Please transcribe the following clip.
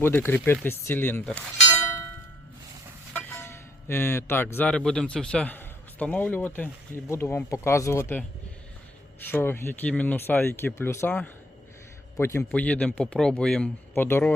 Буде кріпитись циліндр. Так, зараз будемо це все встановлювати і буду вам показувати, що які мінуса, які плюса. Потім поїдемо, попробуємо по дорозі.